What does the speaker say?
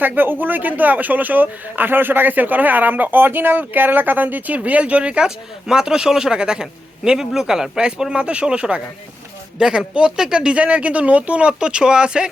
থাকবে, ওগুলোই কিন্তু 1600-1800 টাকায় সেল করা হয়। আর আমরা অরিজিনাল কেরালা কাতান দিচ্ছি, রিয়েল জরির কাজ, মাত্র 1600 টাকা। দেখেন navy blue colour, price পড়বে মাত্র 1600 টাকা। দেখেন প্রত্যেকটা ডিজাইনের কিন্তু নতুনত্ব ছোঁয়া আছে।